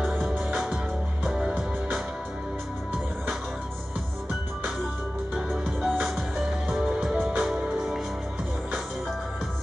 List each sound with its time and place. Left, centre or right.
0.0 s music: right
5.8 s music: centre